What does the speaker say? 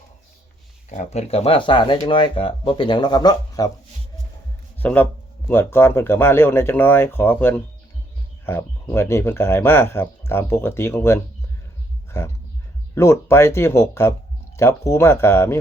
ครับเพิ่นก็มาซ่าในจังน้อยก็บ่เป็นหยังเนาะครับเนาะครับ สำหรับงวดก่อนเพิ่นก็มาเร็วในจังน้อยขอเพิ่น ครับงวดนี้เพิ่นก็ให้มาครับ ตามปกติของเพิ่น ครับ ลูดไปที่6ครับ จับคู่มากก็มี